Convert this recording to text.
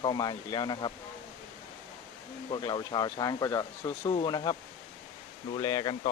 เข้ามาอีกแล้วนะครับ พวกเราชาวช้างก็จะสู้ๆนะครับ ดูแลกันต่อ